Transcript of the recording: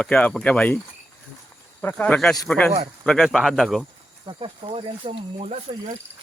पक्या पक्या भाई. प्रकाश. प्रकाश, प्रकाश, प्रकाश, हात दाखव. प्रकाश पवार यांचं मोलाचं यश.